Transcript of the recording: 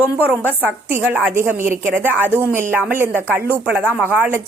ரொம்ப ரொம்ப சக்திகள் அதிகம் இருக்கிறது. அதுவும் இல்லாமல் இந்த கல்லுப்புல தான் மகாலட்சுமி.